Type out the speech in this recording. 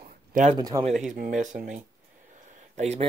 Dad's been telling me that he's been missing me. He's been